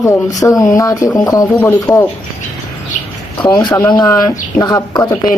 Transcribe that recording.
ผมซึ่งหน้าที่คุ้มครองผู้บริโภค ของสำนักงานนะครับ ก็จะเป็น